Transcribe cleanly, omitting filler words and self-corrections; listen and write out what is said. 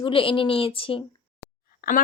এনে নিয়েছি। আমার।